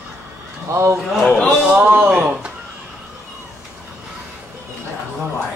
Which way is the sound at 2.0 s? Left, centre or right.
Centre.